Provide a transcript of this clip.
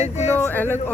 অনেকগুলো।